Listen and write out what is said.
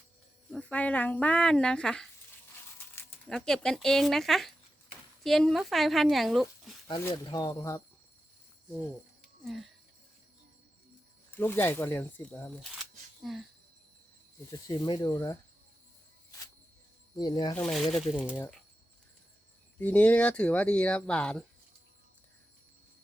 มะไฟหลังบ้านนะคะ เราเก็บกันเองนะคะ เทียนมะไฟพันธุ์อย่างลูก พันเหรียญทองครับ นี่ ลูกใหญ่กว่าเหรียญ10นะครับเนี่ย เดี๋ยวจะชิมให้ดูนะ นี่เนื้อข้างในก็จะเป็นอย่างนี้ยปีนี้ก็ถือว่าดีนะหวาน